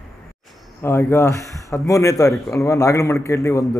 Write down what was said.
ಈಗ 13ನೇ ತಾರೀಕು ಅಲ್ವಾ, ನಾಗಲಮಡಿಕೆಯಲ್ಲಿ ಒಂದು.